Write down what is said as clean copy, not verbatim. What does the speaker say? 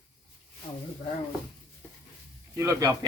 เอาไปแพง ขี่รถไปเอา